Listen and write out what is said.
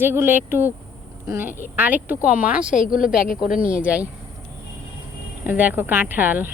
যেগুলো একটু আরেকটু কমা সেইগুলো ব্যাগে করে নিয়ে যাই। দেখো কাঁঠাল।